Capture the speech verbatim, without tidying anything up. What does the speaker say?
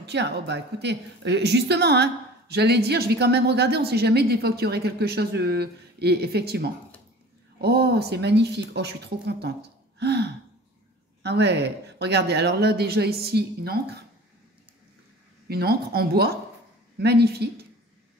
Tiens, oh bah écoutez, euh, justement, hein, j'allais dire, je vais quand même regarder, on ne sait jamais des fois qu'il y aurait quelque chose. Euh, et effectivement. Oh, c'est magnifique. Oh, je suis trop contente. Ah, ah ouais, regardez, alors là, déjà ici, une encre. Une encre en bois, magnifique.